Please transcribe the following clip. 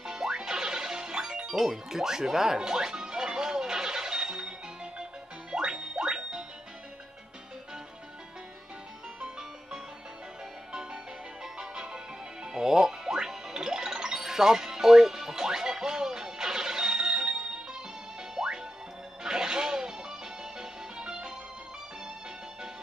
Oh, une queue de cheval. Oh. Chapeau.